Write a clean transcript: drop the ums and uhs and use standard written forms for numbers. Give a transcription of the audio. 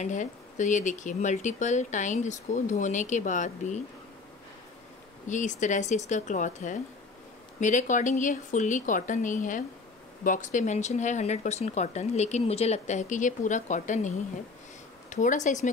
है। तो ये देखिए मल्टीपल टाइम्स इसको धोने के बाद भी ये इस तरह से इसका क्लॉथ है। मेरे अकॉर्डिंग ये फुल्ली कॉटन नहीं है, बॉक्स पे मेंशन है 100% कॉटन, लेकिन मुझे लगता है कि ये पूरा कॉटन नहीं है, थोड़ा सा इसमें।